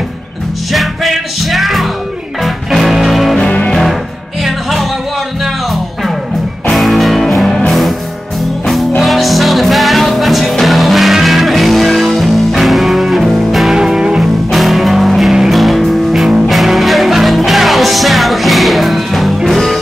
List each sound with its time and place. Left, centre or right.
0.7 s music: centre
3.3 s music: centre
4.5 s music: centre
6.7 s music: centre
9.0 s music: centre